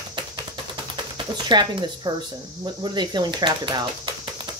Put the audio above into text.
What's trapping this person? What are they feeling trapped about?